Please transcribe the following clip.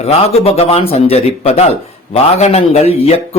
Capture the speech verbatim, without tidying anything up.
ராகு பகவான் சஞ்சரிப்பதால் வாகனங்கள் இயக்கும்.